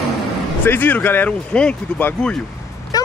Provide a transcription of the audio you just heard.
Vocês viram, galera, o ronco do bagulho? Eu